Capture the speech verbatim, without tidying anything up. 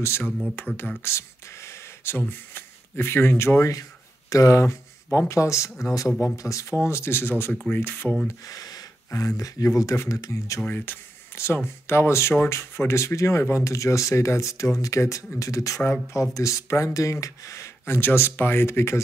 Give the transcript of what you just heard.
Sell more products. So if you enjoy the OnePlus and also OnePlus phones, this is also a great phone and you will definitely enjoy it. So that was short for this video. I want to just say that don't get into the trap of this branding and just buy it because